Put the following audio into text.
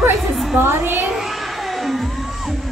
His body.